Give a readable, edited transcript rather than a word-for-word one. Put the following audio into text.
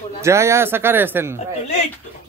Ya sacar este.